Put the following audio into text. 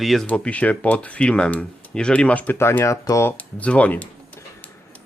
Jest w opisie pod filmem. Jeżeli masz pytania, to dzwoń.